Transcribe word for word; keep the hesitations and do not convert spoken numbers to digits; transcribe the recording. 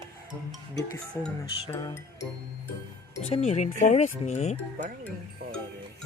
Beautiful na siya. Saan ni rainforest ni? Parang rainforest.